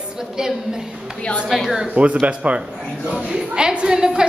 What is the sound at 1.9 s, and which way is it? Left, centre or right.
Speech, right.